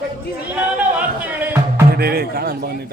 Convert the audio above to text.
வீணான வார்த்தைகளை. டேய், டேய், காணாம.